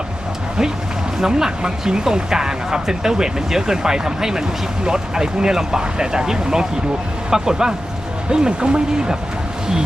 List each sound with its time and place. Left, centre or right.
1.2 s speech: centre